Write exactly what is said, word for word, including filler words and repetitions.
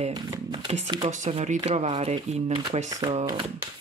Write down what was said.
che si possano ritrovare in questo.